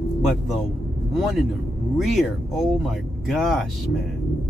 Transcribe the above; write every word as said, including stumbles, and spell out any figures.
But the one in the rear, oh my gosh, man.